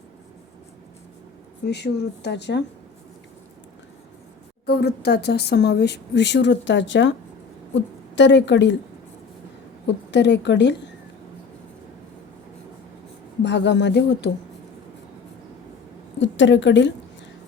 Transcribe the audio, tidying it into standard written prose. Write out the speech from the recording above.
विषुववृत्ताचा कर्कवृत्ताचा समावेश विषुववृत्ताच्या उत्तरेकडील भागामध्ये होतो. उत्तरेकडील.